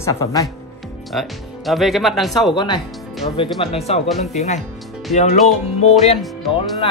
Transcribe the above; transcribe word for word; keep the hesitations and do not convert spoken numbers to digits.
Sản phẩm này. Đấy. À, về cái mặt đằng sau của con này, về cái mặt đằng sau của con nâng tiếng này thì lô model đó là.